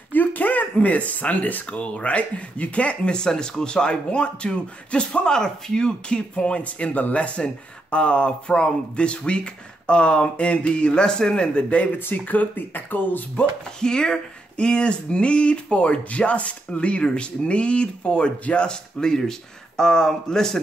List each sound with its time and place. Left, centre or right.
0.1 s speech: left
12.0 s speech: left
13.7 s a man's voice: centre